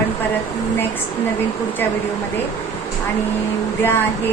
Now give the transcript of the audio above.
परत नेक्स्ट नवीन पुढच्या व्हिडिओमध्ये. आणि उद्या आहे.